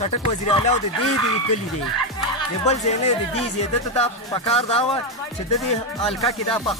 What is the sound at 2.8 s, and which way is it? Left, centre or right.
Speech, centre.